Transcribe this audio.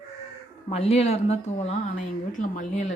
மல்லி இலை இருந்தால் தூவலாம், ஆனால் எங்கள் வீட்டில் மல்லி இலை.